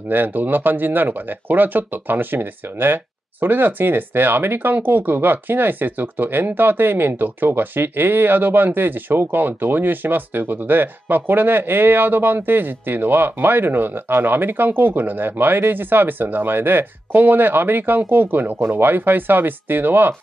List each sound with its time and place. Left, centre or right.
0.1 s speech: right